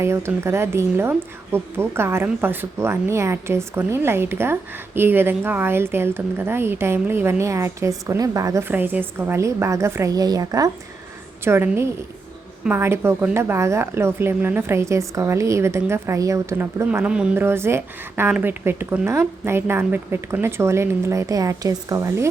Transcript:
అవుతుంది కదా, దీనిలో ఉప్పు, కారం, పసుపు అన్నీ యాడ్ చేసుకొని లైట్గా ఈ విధంగా ఆయిల్ తేలుతుంది కదా, ఈ టైంలో ఇవన్నీ యాడ్ చేసుకొని బాగా ఫ్రై చేసుకోవాలి. బాగా ఫ్రై అయ్యాక చూడండి, మాడిపోకుండా బాగా లో ఫ్లేమ్లోనే ఫ్రై చేసుకోవాలి. ఈ విధంగా ఫ్రై అవుతున్నప్పుడు మనం ముందు రోజే నానబెట్టి పెట్టుకున్న, నైట్ నానబెట్టి పెట్టుకున్న చోలేని ఇందులో అయితే యాడ్ చేసుకోవాలి.